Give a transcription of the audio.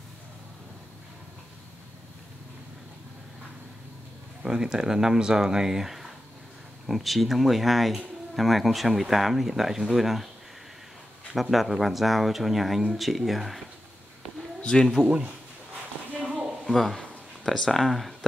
Vâng, hiện tại là 5 giờ ngày 9 tháng 12 năm 2018. Hiện tại chúng tôi đang lắp đặt và bàn giao cho nhà anh chị Duyên Vũ. Vâng, tại xã.